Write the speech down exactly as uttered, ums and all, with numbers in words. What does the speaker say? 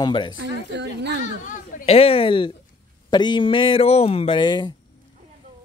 Hombres. Ay, me estoy orinando. El primer hombre.